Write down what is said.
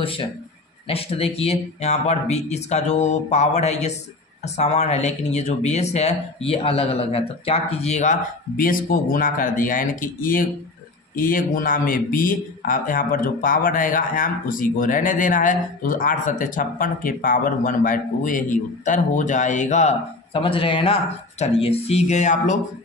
Question next देखिए, यहाँ पर बी इसका जो पावर है ये समान है, लेकिन ये जो बेस है ये अलग अलग है। तो क्या कीजिएगा, बेस को गुना कर दिया, यानी कि ए गुना में बी, यहाँ पर जो पावर रहेगा एम उसी को रहने देना है। तो 8 7 56 के पावर 1/2 यही उत्तर हो जाएगा। समझ रहे हैं ना। चलिए सीख गए आप लोग।